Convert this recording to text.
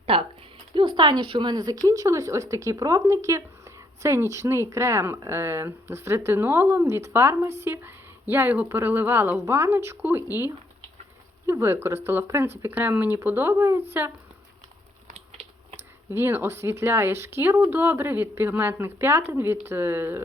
Так, і останнє, що в мене закінчилось, ось такі пробники. Це нічний крем з ретинолом від Фармасі. Я його переливала в баночку і використала. В принципі, крем мені подобається. Він освітляє шкіру добре від пігментних п'ятин, від